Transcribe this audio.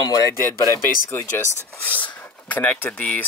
What I did, but I basically just connected these.